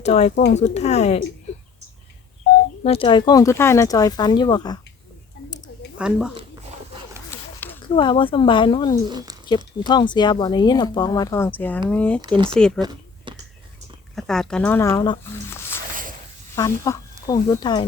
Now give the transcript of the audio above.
จอยโค้งสุดท้าย น้าจอยโค้งสุดท้ายน้าจอยฝันอยู่บ่ค่ะ ฝันบ่ คือว่าบ่สำบายนอนเจ็บท้องเสียบ่ได้ยินน่ะปองว่าท้องเสียแม่เป็นซีดเบิด อากาศก็หนาวๆเนาะ ฝันบ่โค้งสุดท้าย